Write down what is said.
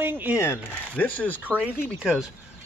In. This is crazy because